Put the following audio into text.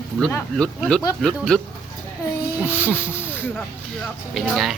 ลุดลุดลุดลุดลุด เป็นยังไง